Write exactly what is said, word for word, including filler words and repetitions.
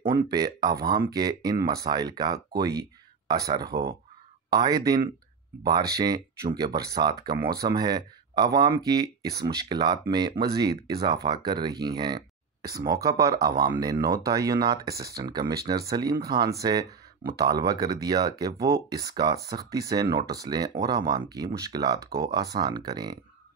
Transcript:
उन पे आवाम के इन मसाइल का कोई असर हो। आए दिन बारिशें, चूँकि बरसात का मौसम है, आवाम की इस मुश्किलात में मज़ीद इजाफ़ा कर रही हैं। इस मौका पर आवाम ने नौ तय्युनात असिस्टेंट कमिश्नर सलीम खान से मुतालबा कर दिया कि वो इसका सख्ती से नोटिस लें और आवाम की मुश्किलात को आसान करें।